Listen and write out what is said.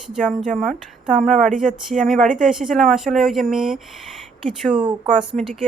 জমজমাট। তো আমরা বাড়ি যাচ্ছি। আমি বাড়িতে এসেছিলাম আসলে ওই যে মেয়ে কিছু কসমেটিকের।